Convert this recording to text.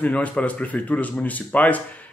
Milhões para as prefeituras municipais.